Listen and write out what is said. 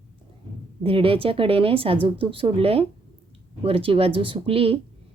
धिरड्याच्या कडेने साजूक तूप सोडले. वरची बाजू सुकली.